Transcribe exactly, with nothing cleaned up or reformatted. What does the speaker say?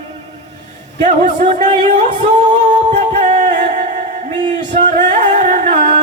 কে হুসনে ইউসুফ দেখে মিশরের।